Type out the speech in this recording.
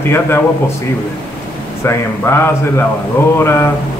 Cantidad de agua posible, sea en envases, lavadoras.